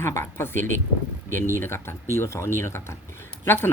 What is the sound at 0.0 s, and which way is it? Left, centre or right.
Speech, left.